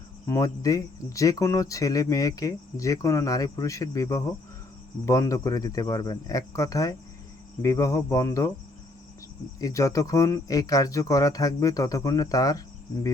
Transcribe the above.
মধ্যে যে কোনো ছেলে মেয়েকে, যে কোনো নারী পুরুষের বিবাহ বন্ধ করে দিতে পারবেন। এক কথায় বিবাহ বন্ধ, যতক্ষণ এই কার্য করা থাকবে ততক্ষণ তার।